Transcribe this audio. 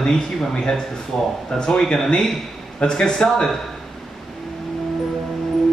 Underneath you when we head to the floor. That's all you're going to need. Let's get started.